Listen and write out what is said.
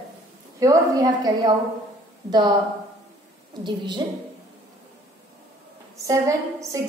Here we have carried out the division. 7 6